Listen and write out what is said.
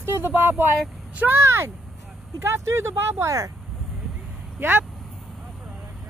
Through the barbed wire. Sean! He got through the barbed wire. Yep.